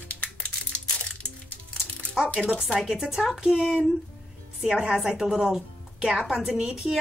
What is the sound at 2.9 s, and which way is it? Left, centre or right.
A woman's voice, centre.